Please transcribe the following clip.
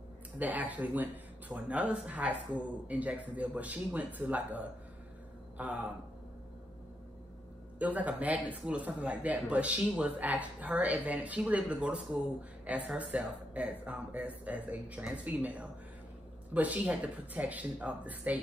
That actually went to another high school in Jacksonville, but she went to like a, it was like a magnet school or something like that. But she was actually, her advantage, she was able to go to school as herself, as a trans female, but she had the protection of the state.